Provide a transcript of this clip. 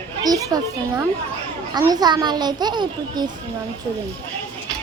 తీసుకొస్తున్నాం. అన్ని సామాన్లు అయితే ఇప్పుడు తీస్తున్నాం చూడండి.